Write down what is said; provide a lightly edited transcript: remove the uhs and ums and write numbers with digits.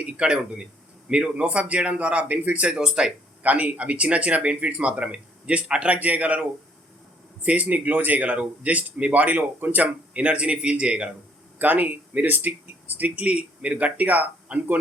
ఇక్కడే ఉంటుంది. మీరు నోఫాప్ చేయడం ద్వారా బెనిఫిట్స్ అయితే వస్తాయి, కానీ అవి చిన్న చిన్న బెనిఫిట్స్ మాత్రమే. జస్ట్ అట్రాక్ట్ చేయగలరు, ఫేస్ని గ్లో చేయగలరు, జస్ట్ మీ బాడీలో కొంచెం ఎనర్జీని ఫీల్ చేయగలరు. కానీ మీరు స్ట్రిక్ట్లీ మీరు గట్టిగా అనుకొని.